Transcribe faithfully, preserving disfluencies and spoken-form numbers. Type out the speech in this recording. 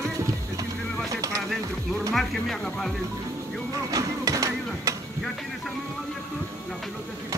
El timbre me va a hacer para adentro. Normal que me haga para adentro. Yo juego contigo que me ayuda. Ya tienes a Memo abierto, la pelota es.